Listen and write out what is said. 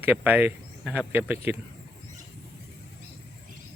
เก็บไปนะครับ เก็บไปกิน